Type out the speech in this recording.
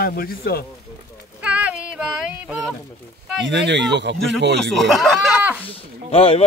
멋있어. 가위바위보. 인현이 형 이거 갖고 싶어가지고. 아,